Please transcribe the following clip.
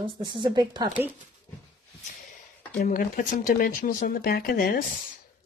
This is a big puppy. And we're going to put some dimensionals on the back of this.